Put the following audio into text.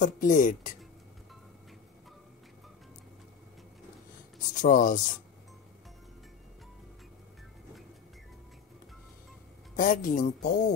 Plate, straws, paddling.